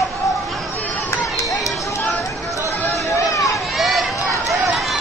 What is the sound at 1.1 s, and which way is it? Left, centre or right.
Run, left.